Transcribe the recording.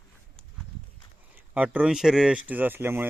अठरून शरीरयष्टीचं असल्यामुळे.